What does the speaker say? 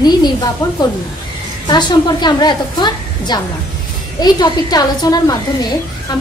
নির্বাপন কর্মী, তার সম্পর্কে আমরা এতক্ষণ জানলাম। এই টপিকটা আলোচনার মাধ্যমে আমরা